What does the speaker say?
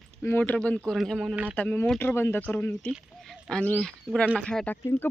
Motor बंद करून या म्हणून. आता मी मोटर बंद करून येते आणि गुरांना खायला टाकते.